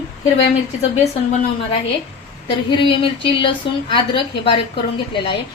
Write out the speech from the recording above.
हिरव्या मिरचीचं बेसन बनवणार आहे. तर हिरवी मिरची, लसूण, अद्रक हे बारीक करून घेतलेलं आहे.